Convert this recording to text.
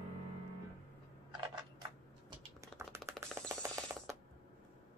(no speech)